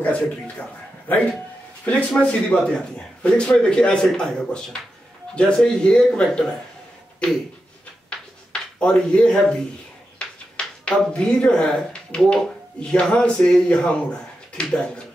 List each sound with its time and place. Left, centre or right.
0.0 s a man's voice: left
8.1 s a sound: centre
10.1 s speech: centre